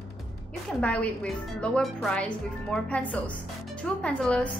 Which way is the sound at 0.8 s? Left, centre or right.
Centre.